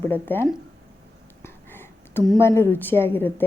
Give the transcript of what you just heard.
ಬಿಡುತ್ತೆ, ತುಂಬಾ ರುಚಿಯಾಗಿರುತ್ತೆ.